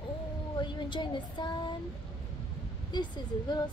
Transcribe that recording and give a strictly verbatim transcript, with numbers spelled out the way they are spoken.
Oh, are you enjoying the sun? This is a little